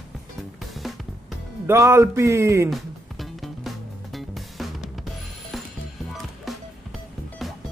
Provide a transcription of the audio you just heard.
Dolphin.